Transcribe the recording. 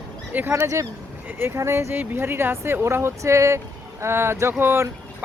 এখানে যে বিহারিরা আছে ওরা হচ্ছে যখন